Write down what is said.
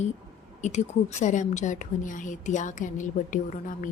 इथे खूप साऱ्या आमच्या आठवणी आहेत. या कॅनेलपट्टीवरून आम्ही.